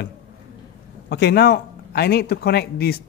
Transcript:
Okay, now I need to connect these